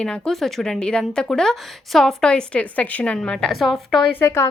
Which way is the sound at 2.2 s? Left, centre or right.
Left.